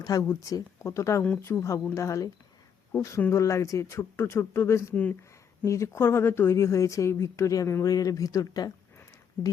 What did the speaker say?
মাথা ঘুরছে, কতটা উঁচু ভাবুন তাহলে। খুব সুন্দর লাগছে, ছোট্ট ছোট্ট বেশ নিরীক্ষরভাবে তৈরি হয়েছে এই ভিক্টোরিয়া মেমোরিয়ালের ভেতরটা।